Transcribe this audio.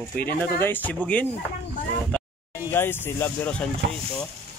Pwede na to guys, chibugin. So, guys, si Labero Sanchez, oh.